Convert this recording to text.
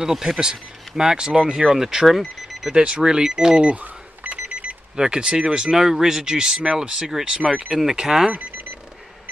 Little pepper marks along here on the trim, but that's really all that I could see. There was no residue smell of cigarette smoke in the car.